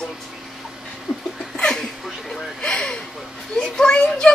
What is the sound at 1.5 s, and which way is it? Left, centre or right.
Speech, centre.